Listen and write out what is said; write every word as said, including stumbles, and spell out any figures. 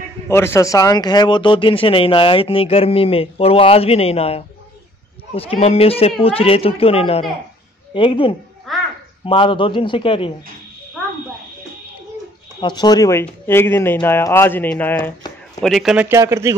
और शशांक है वो दो दिन से नहीं नहाया इतनी गर्मी में, और वो आज भी नहीं नहाया। उसकी मम्मी उससे पूछ रही है तू क्यों नहीं नहा रहा? एक दिन? माँ तो दो दिन से कह रही है। हाँ सॉरी भाई, एक दिन नहीं नहाया, आज ही नहीं नहाया है। और ये कनक क्या करती?